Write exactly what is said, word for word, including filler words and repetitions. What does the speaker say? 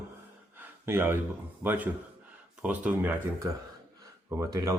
Ну, я ось бачу просто вмятинка, бо матеріал.